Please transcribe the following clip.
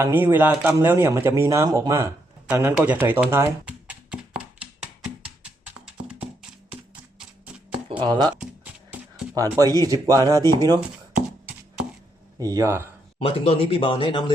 อย่างนี้เวลาตำแล้วเนี่ยมันจะมีน้ำออกมา ดังนั้นก็จะใส่ตอนท้าย เอาละ ผ่านไป20 กว่านาทีพี่น้อง นี่ยามาถึงตอนนี้พี่บ่าวแนะนำเลย